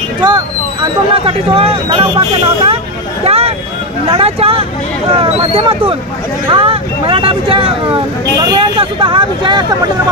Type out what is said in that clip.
जो आंदोलनासाठी जो लढा उभा केला होता, त्या लढ्याच्या माध्यमातून हा मराठा विजय लढवय्यांचा सुद्धा हा विजय असं म्हटलं.